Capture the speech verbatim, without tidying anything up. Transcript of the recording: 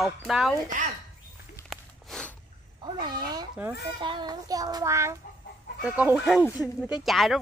Đâu? Ủa mẹ, Hả? Sao không cho con quăng? Tôi con quăng cái chài đó.